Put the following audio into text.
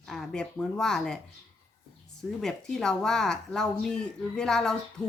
แบบเหมือนว่าแหละ ซื้อแบบที่เราว่าเรามีเวลาเราถู